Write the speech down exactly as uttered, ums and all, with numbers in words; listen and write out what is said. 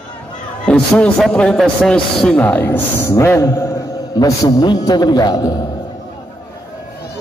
Em suas apresentações finais, né? Nosso muito obrigado.